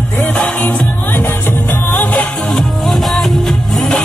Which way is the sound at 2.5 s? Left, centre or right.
Centre.